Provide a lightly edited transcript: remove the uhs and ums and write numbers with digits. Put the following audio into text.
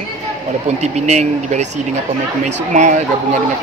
Walaupun tim Penang dibarisi dengan pemain-pemain Sukma gabungan dengan